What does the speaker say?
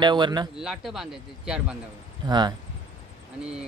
वरनं? लाट बांधायचे चार बांधावर. आणि.